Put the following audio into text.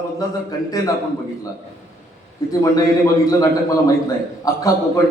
मधला जर कंटेंट आपण बघितला, किती मंडळीने बघितलं नाटक मला माहीत नाही, अख्खा कोकण.